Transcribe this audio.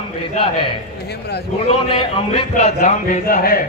भेजा है, फूलों ने अमृत का जाम भेजा है।